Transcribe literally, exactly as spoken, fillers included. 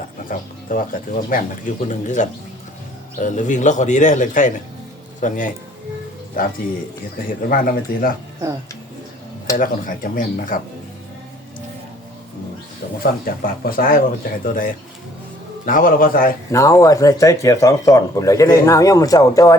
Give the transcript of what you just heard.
นะครับ แต่ว่าก็ถือว่าแม่นนะอยู่คนหนึ่งคือกัน เออหรือวิ่งแล้วก็ดีได้เลยไข่เนี่ย ส่วนใหญ่ ตามที่เหตุกันเหตุกันมาเนาะไม่ตีเนาะ ค่ะ ไทยรักค่อนข้างจะแม่นนะครับ อืมต้องมาฟังจากปากภาษาว่ามันจะให้ตัวใด หนาวว่าเราภาษา หนาวว่าใส่ใส่เสียสองซ้อนพุ่นเลยจะได้หนาวยามมื้อเช้าแต่ว่า